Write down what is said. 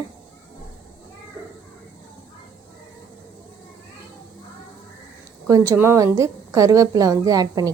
கொஞ்சமாக வந்து கருவேப்பிலை வந்து ஆட் பண்ணி.